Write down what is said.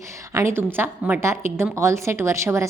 आणि तुमचा मटार एकदम ऑल सेट वर्षभरासाठी.